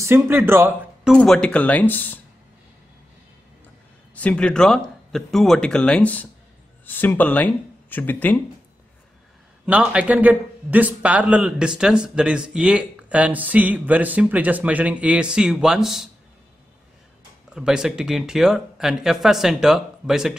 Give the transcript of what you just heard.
Simply draw two vertical lines. Simply draw the two vertical lines. Simple line, should be thin. Now I can get this parallel distance, that is A and C, very simply just measuring AC once, bisecting it here, and F as center, bisecting.